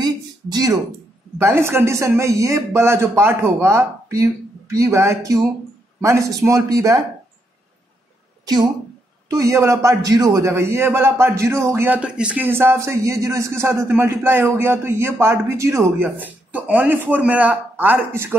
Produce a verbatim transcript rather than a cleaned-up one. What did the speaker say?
Zero. Balance condition में ये वाला जो पार्ट होगा P P by Q minus small p by Q, तो ये वाला पार्ट जीरो हो जाएगा। ये वाला पार्ट जीरो हो गया तो इसके हिसाब से ये जीरो इसके साथ मल्टीप्लाई हो गया तो ये पार्ट भी जीरो हो गया। तो ओनली फॉर मेरा आर is.